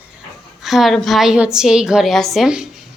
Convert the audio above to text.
আর ভাই হচ্ছে এই ঘরে আছে।